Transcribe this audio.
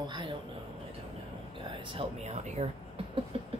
I don't know. Guys, help me out here.